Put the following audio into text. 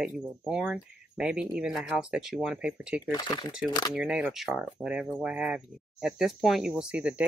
That you were born, maybe even the house that you want to pay particular attention to within your natal chart, whatever, what have you. At this point, you will see the